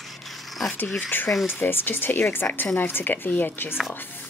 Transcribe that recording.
After you've trimmed this, just take your X-Acto knife to get the edges off.